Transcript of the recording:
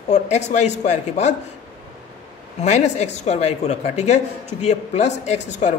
और x Y square के बाद minus x square Y को रखा, ठीक है। चूंकि ये plus x square.